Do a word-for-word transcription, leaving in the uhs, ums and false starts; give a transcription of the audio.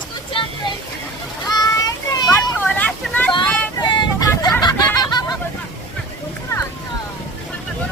వచ్చాం ఫ్రెండ్స్.